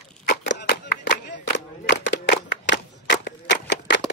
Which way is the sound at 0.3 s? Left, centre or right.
Left.